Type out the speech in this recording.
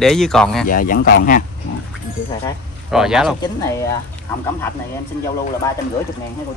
Đế dưới còn ha. Dạ vẫn còn ha. Em chưa khai thác. Rồi giá luôn. Số 9 này hồng cẩm thạch này em xin giao lưu là 350 ngàn.